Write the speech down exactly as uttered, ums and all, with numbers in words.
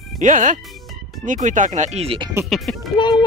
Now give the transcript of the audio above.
Ja, ne? Nikoj tak na easy. Wow.